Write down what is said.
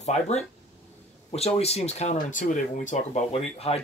Vibrant, which always seems counterintuitive when we talk about what high